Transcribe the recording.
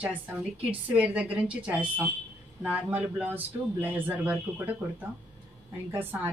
చేస్తామండి. Kids wear దగ్గర నుంచి చేస్తాం. Normal blouse to blazer వరకు కూడా కుడతాం. ఇంకా సారీ.